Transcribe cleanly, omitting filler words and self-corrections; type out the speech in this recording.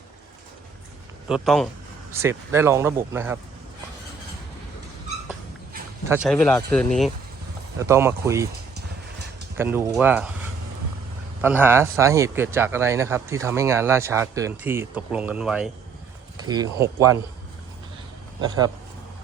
รถต้องเสร็จได้ลองระบบนะครับ ถ้าใช้เวลาเกินนี้ เราต้องมาคุย กันดูว่า ปัญหาสาเหตุเกิดจากอะไรนะครับ ที่ทำให้งานล่าช้าเกินที่ตกลงกันไว้ คือ 6 วัน นะครับ